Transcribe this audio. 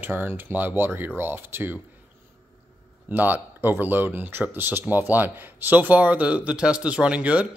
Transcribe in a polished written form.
Turned my water heater off to not overload and trip the system offline. So far, the test is running good.